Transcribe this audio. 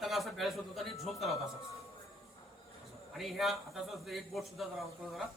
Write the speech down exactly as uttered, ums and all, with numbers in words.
त्यांना असं बॅलन्स होत होता आणि झोप आला होता असा असं. आणि ह्या हाताचा सुद्धा एक बोट सुद्धा जरा होतो जरा.